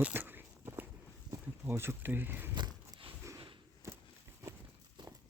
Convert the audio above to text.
पाहू शकतोय.